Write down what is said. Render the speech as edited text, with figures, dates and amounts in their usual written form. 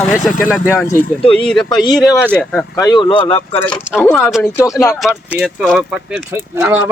વેચો કેટલા દેવાનું છે ઈ કે. તો ઈ રે ઈ રેવા દે, કયું નો લપ કરે. હું આ પણ ઈ તો એલા પણ તે તો પતે. આમાં.